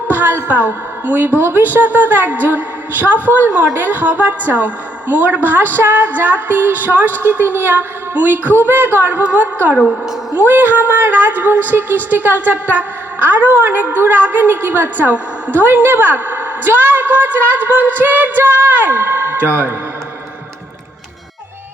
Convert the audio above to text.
ভাল পাও। মুই ভবিষ্যতত একজন সফল মডেল হবার চাও। মোর ভাষা, জাতি, সংস্কৃতি নিয়া মুই খুবই গর্ববোধ করো। মুই হামার রাজবংশী কৃষ্টি কালচারটা আরও অনেক দূর আগে নিকিবার চাও। ধন্যবাদ। জয় কোচ রাজবংশী, জয়। জয়।